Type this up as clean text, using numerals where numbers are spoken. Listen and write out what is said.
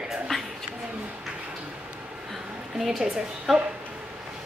I need a chaser. Help.